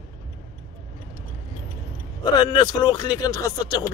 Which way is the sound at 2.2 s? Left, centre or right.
Centre.